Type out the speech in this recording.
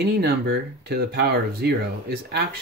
Any number to the power of 0 is actually